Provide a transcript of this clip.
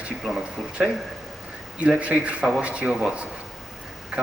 Plonotwórczej i lepszej trwałości owoców.